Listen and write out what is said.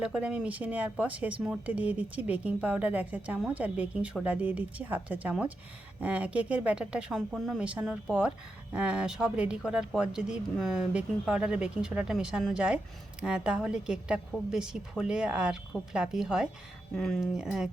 ভালো করে আমি মিশিয়ে নেওয়ার পর শেষ মুহূর্তে দিয়ে দিচ্ছি বেকিং পাউডার 1 চা চামচ আর বেকিং সোডা দিয়ে দিচ্ছি হাফ চা চামচ। কেকের ব্যাটারটা সম্পূর্ণ মেশানোর পর, সব রেডি করার পর যদি বেকিং পাউডার আর বেকিং সোডাটা মেশানো যায়, তাহলে কেকটা খুব বেশি ফোলে আর খুব ফ্লাফি হয়।